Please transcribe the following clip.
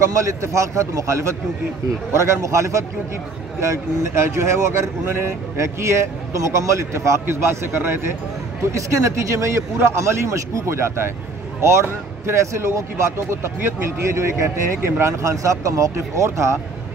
मुकम्मल इत्तेफाक था तो मुखालिफत क्यों की, और अगर मुखालिफत क्यों की जो है वो अगर उन्होंने की है तो मुकम्मल इत्तेफाक किस बात से कर रहे थे। तो इसके नतीजे में ये पूरा अमल ही मशकूक हो जाता है और फिर ऐसे लोगों की बातों को तक़वियत मिलती है जो ये कहते हैं कि इमरान खान साहब का मौक़िफ़ और था।